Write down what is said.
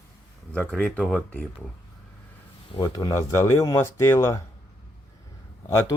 Закритого типу. От у нас залив мастила, а тут.